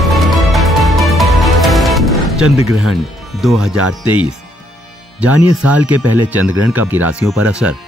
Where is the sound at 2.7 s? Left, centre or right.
Centre.